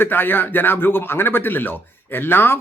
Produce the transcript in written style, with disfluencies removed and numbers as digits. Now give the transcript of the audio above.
ആയ ജനാഭിമുഖം അങ്ങനെ പറ്റില്ലല്ലോ. എല്ലാ